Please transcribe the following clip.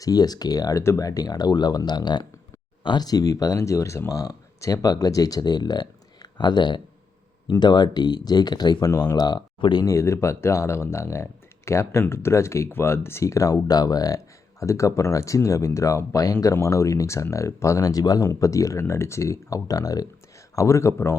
CSK அடுத்து batting ஆட உள்ளே வந்தாங்க. ஆர்சிபி 15 வருஷமாக சேப்பாக்கில் ஜெயித்ததே இல்லை. அதை இந்த வாட்டி ஜெயிக்க ட்ரை பண்ணுவாங்களா அப்படின்னு எதிர்பார்த்து ஆட வந்தாங்க. கேப்டன் ருதுராஜ் கெய்க்வாட் சீக்கிரம் அவுட் ஆக, அதுக்கப்புறம் ரச்சின் ரவீந்திரா பயங்கரமான ஒரு இன்னிங்ஸ் ஆடினார். 15 பாலில் 37 ரன் அடித்து அவுட் ஆனார். அவருக்கு அப்புறம்.